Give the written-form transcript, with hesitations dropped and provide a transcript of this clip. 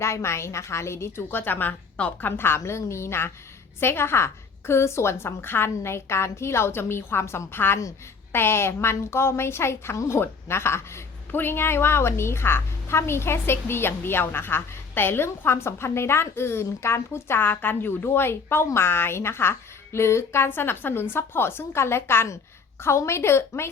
ได้ไหมนะคะ Lady จูก็จะมาตอบคำถามเรื่องนี้นะ เซ็กอะค่ะ คือส่วนสำคัญในการที่เราจะมีความสัมพันธ์ แต่มันก็ไม่ใช่ทั้งหมดนะคะ พูดง่ายๆว่าวันนี้ค่ะ ถ้ามีแค่เซ็กดีอย่างเดียวนะคะ แต่เรื่องความสัมพันธ์ในด้านอื่น การพูดจาการอยู่ด้วยเป้าหมายนะคะ หรือการสนับสนุน support ซึ่งกันและกัน เขาไม่เดไม่